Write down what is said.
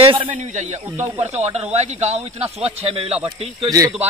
में नहीं जाइए, उसका ऊपर से ऑर्डर हुआ है कि गांव इतना स्वच्छ है मेवला भट्टी तो इसको दोबारा।